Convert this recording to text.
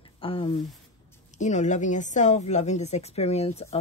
You know, loving yourself, loving this experience.